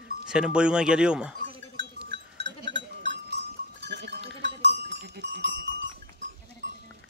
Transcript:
Senin boyuna geliyor mu?